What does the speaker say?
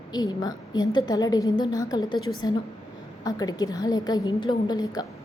ఈమె ఎంత తల్లడిల్లిందో నా కళ్ళతో చూశాను. అక్కడికి రాలేక, ఇంట్లో ఉండలేక.